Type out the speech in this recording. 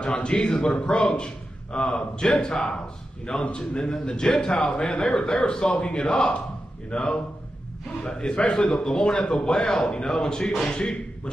John, Jesus would approach Gentiles, you know, and the Gentiles, man, they were soaking it up, you know, especially the woman at the well, you know, when she